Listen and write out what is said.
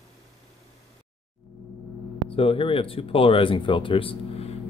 So here we have two polarizing filters.